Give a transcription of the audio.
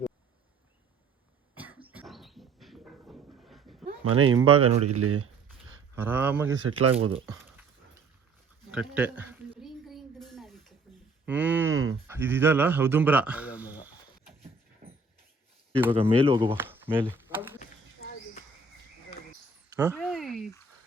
ಮನೆ ಹಿಂಭಾಗ ನೋಡಿ, ಇಲ್ಲಿ ಆರಾಮಾಗಿ ಸೆಟ್ಲ್ ಆಗ್ಬೋದು. ಕಟ್ಟೆ. ಇದಿದಲ್ಲ ಔದುಂಬ್ರ. ಇವಾಗ ಮೇಲೆ ಹೋಗುವ, ಮೇಲೆ. ಹಾಂ.